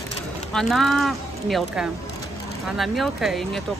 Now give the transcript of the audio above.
Она мелкая. Она мелкая, и мне только